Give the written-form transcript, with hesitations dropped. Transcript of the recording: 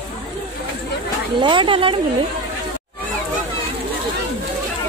Late ହେଲାଣି ବୋଲି।